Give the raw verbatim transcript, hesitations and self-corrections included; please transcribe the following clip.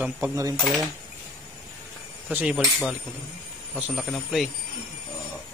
Lampag na rin pala yan. Kasi ibalik-balik ko lang. Tapos ang laki ng play.